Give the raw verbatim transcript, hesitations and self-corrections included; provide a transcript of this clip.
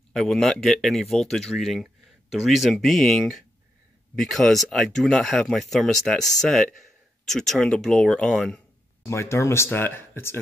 I will not get any voltage reading. The reason being because I do not have my thermostat set to turn the blower on. My thermostat, it's